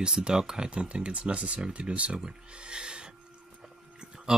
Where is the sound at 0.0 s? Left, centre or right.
Right.